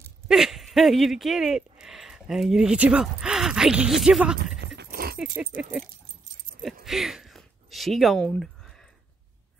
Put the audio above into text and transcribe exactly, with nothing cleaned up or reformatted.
I'm gonna get it. I'm gonna get your ball. I can get your ball. She gone.